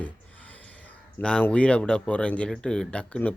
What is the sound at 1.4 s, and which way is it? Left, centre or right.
Speech, left.